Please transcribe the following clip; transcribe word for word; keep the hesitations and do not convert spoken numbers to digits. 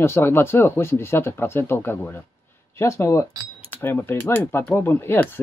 сорок два целых восемь десятых процента алкоголя. Сейчас мы его прямо перед вами попробуем и оценим.